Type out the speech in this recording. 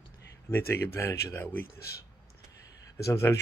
And they take advantage of that weakness. And sometimes